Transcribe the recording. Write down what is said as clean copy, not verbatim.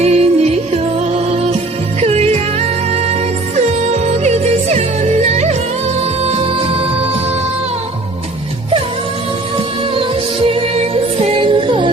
당신이여, 그 약속 잊으셨나요? 당신 생각.